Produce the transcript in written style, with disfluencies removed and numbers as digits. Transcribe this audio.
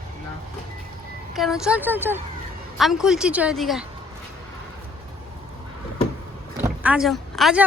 না। কেন? চল চল চল, আমি খুলছি, চল এদিকে। আ যাও, আ যাও।